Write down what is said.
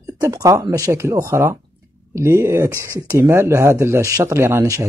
تبقى مشاكل أخرى لاكتمال هذا الشطر اللي رانا نشاهد.